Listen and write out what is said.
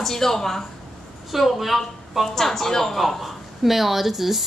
鸡肉吗？所以我们要帮他打广告吗？没有啊，就只是。